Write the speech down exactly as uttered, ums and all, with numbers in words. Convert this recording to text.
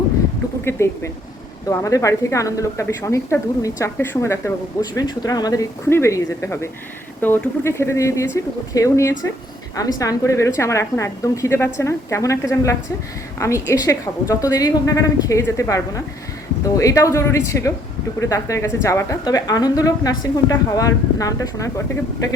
টুপুরকে দেখবেন। তো আমাদের বাড়ি থেকে আনন্দলোকটা বেশ অনেকটা দূর, উনি চারটের সময় ডাক্তারবাবু বসবেন, সুতরাং আমাদের এক্ষুনি বেরিয়ে যেতে হবে। তো টুপুরকে খেতে দিয়ে দিয়েছি, টুপুর খেয়েও নিয়েছে। আমি স্নান করে বেরোচ্ছি, আমার এখন একদম খিদে পাচ্ছে না, কেমন একটা যেন লাগছে। আমি এসে খাবো, যত দেরি হোক না কেন আমি খেয়ে যেতে পারবো না। তো এটাও জরুরি ছিল টুপুরের ডাক্তারের কাছে যাওয়াটা। তবে আনন্দলোক নার্সিংহোমটা হওয়ার নামটা শোনার পর থেকে বুকটাকে।